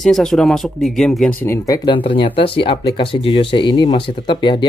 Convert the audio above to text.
Sini saya sudah masuk di game Genshin Impact dan ternyata si aplikasi Jojosei ini masih tetap ya, dia